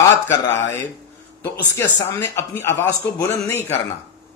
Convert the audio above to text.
बात कर रहा है तो उसके सामने अपनी आवाज को बुलंद नहीं करना।